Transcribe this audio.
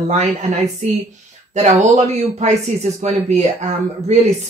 Line, and I see that a whole lot of you Pisces is going to be really.